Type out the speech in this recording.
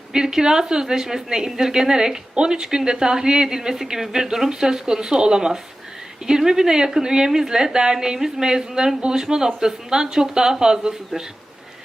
Bir kira sözleşmesine indirgenerek 13 günde tahliye edilmesi gibi bir durum söz konusu olamaz. 20 bine yakın üyemizle derneğimiz mezunların buluşma noktasından çok daha fazlasıdır.